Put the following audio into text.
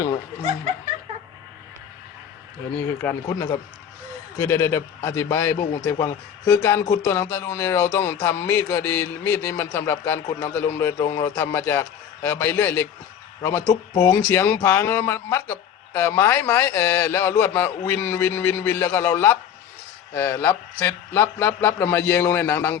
เออนี่คือการขุดนะครับ คือเดี๋ยวอธิบายให้พวกกรุงเทพฟังคือการขุดตัวหนังตะลุงเนี่ยเราต้องทำมีดก็ดีมีดนี้มันสำหรับการขุดหนังตะลุงโดยตรงเราทำมาจากใบเลื่อยเหล็ก เรามาทุบโผงเฉียงผางแล้วมามัดกับไม้แล้วเอาลวดมาวินวินวินวินแล้วก็เรารับ รับเสร็จรับเรามาเยงลงในหนังดัง